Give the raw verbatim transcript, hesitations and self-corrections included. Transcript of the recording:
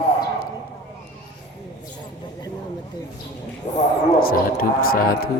สาธุสาธุ.